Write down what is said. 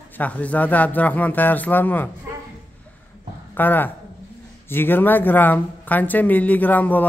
Shahrizoda, Abdurahmon, tayyorsizlarmi? Qara, 20 gramm qancha milligramm bo'ladi?